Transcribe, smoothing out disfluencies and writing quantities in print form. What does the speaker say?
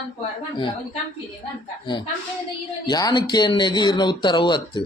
ಯಾನಕ್ಕೆ ಎಣ್ಣೆಗೆ ಇರ್ನ ಉತ್ತರವು ಅತ್ತು.